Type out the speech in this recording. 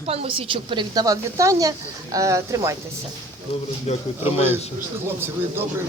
Пан Мосійчук передавав вітання. Тримайтеся. Добре, дякую, тримаємося. Хлопці, ви добре.